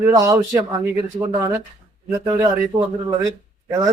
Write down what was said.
ആവശ്യം അംഗീകരിച്ചുകൊണ്ടാണ് ഇന്നത്തെ ഒരു അറിയിപ്പ് വന്നിട്ടുള്ളത്. ഏതായാലും.